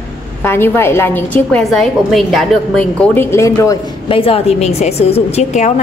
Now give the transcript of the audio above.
Và như vậy là những chiếc que giấy của mình đã được mình cố định lên rồi. Bây giờ thì mình sẽ sử dụng chiếc kéo này.